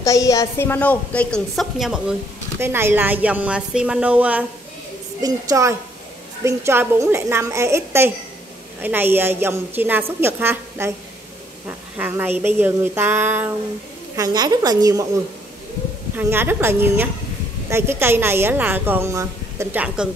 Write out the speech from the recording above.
Cây Shimano, cây cần súp nha mọi người. Cây này là dòng Shimano Spin Choice 405 EXT. Cây này dòng China xuất Nhật ha. Đây. Hàng này bây giờ người ta hàng nhái rất là nhiều mọi người. Hàng nhái rất là nhiều nha. Đây cái cây này là còn tình trạng cần.